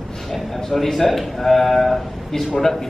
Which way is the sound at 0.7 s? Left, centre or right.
Centre.